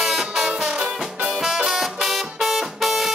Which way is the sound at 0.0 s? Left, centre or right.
Centre.